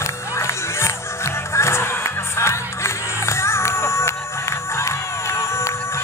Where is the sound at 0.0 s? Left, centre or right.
Left.